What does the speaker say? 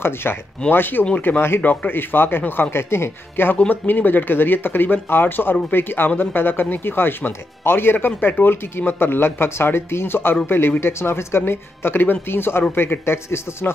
खदशा है। मुआशी उमूर के माहिर डॉक्टर इशफाक अहमद खान कहते हैं कि हुकूमत मिनी बजट के जरिए तकरीबन 800 अरब रुपए की आमदन पैदा करने की ख्वाहिशमंद है और ये रकम पेट्रोल की कीमत पर लगभग 350 अरब रुपए लेवी टैक्स नाफिज करने, तकरीबन 300 अरब रुपए के टैक्स इस्तिस्ना।